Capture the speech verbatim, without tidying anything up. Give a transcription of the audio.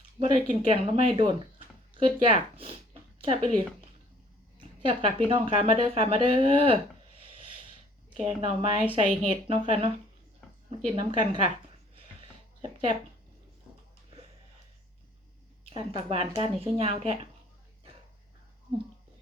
บ่ได้กินแกงหน่อไม้โดน คือยาก แซ่บอีหลี แซ่บค่ะพี่น้องค่ะมาเด้อค่ะมาเด้อ แกงหน่อไม้ใส่เห็ดเนาะค่ะเนาะ มากินน้ำกันค่ะ แซ่บๆ ก้านผักหวานก้านนี้คือยาวแท้